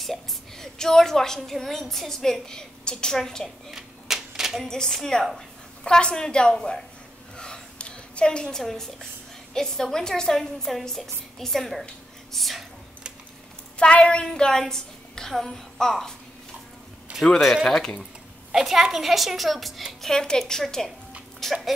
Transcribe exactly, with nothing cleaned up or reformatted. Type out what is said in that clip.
George Washington leads his men to Trenton in the snow, crossing the Delaware. seventeen seventy-six. It's the winter of seventeen seventy-six, December. So, firing guns come off. Who are they attacking? Attacking Hessian troops camped at Trenton. Tr-